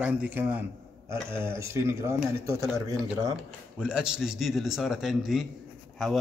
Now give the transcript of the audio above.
عندي كمان 20 جرام، يعني ال total 40 جرام. وال H الجديدة اللي صارت عندي.